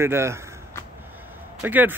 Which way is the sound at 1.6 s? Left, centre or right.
Centre.